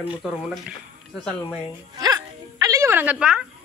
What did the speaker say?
Motor mo nagsasalmay. Ah, alayo mo nanggat pa?